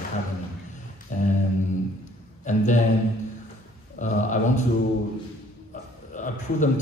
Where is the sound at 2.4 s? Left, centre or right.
Left.